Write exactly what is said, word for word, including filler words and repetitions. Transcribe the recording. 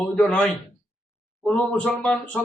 বৈধ নয়। কোনো মুসলমান।